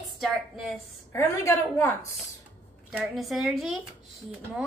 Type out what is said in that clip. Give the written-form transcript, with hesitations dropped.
It's darkness. I only got it once. Darkness energy, Heatmor.